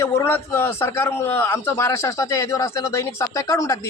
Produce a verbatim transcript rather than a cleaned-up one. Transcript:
वरूनच अ, सरकार अ, आमचं महाराष्ट्र शासनाच्या यादीवर असलेलं दैनिक साप्ताहिक काढून टाकतील.